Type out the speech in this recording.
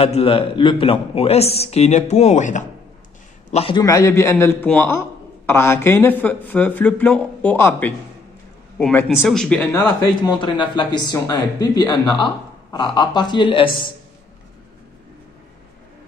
هاد le plan OS كاينه point وحده. لاحظوا معايا بان ال point A راها كاينه في le plan OAB، وما تنساوش بان راه فايت مونطرينا في la question 1 b بان A راه appartient ل S.